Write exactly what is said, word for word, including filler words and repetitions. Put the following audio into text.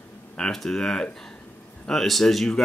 After that, uh, it says you've got